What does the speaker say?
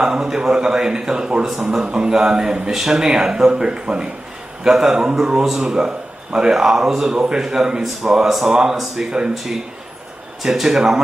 అనుమతి ఇవ్వరు కదా ఎన్నికల కోడ్ సందర్భంగా అనే మిషన్ని అడ్డం పెట్టుకొని గత 2 రోజులుగా మరి ఆ రోజు లోకేష్ గారు మీ సవాల్ని స్వీకరించి చర్చకు రమ్మని.